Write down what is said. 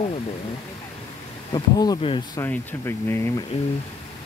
Polar bear. The polar bear's scientific name is